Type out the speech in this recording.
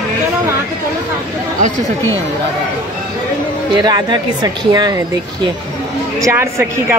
अच्छा सखी हैं राधा की। ये राधा की सखियां हैं, देखिए चार सखी का।